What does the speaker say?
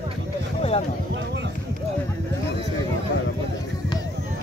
No, ya no.